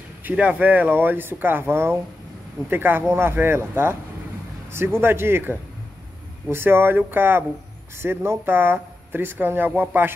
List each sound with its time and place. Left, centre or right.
0.2 s speech: right